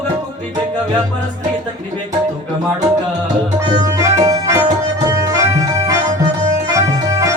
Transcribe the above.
ಕುಕ್ರಿ ಬೇಕ, ವ್ಯಾಪಾರಸ್ಥರಿಗೆ ತಕ್ರಿ ಬೇಕ ತೂಕ ಮಾಡೋಕ.